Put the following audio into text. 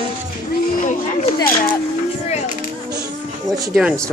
Wait, can I put that up? What you doing,